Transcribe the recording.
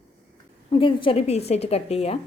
നമുക്കിത് ചെറിയ പീസായിട്ട് കട്ട് ചെയ്യാം.